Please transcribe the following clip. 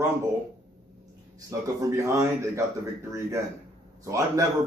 Rumble, snuck up from behind, they got the victory again. So I've never